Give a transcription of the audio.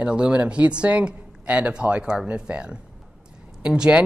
an aluminum heatsink, and a polycarbonate fan. In January